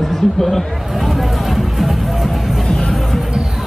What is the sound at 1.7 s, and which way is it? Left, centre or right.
Music, centre.